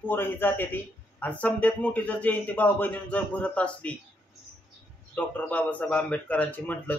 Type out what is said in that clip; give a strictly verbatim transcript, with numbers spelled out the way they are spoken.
पोरं ही जाते ती. आणि समध्यात मोठी जर जयंती भाऊ बहिणीनं जर भरत असली डॉक्टर बाबासाहेब आंबेडकरांची म्हटलं.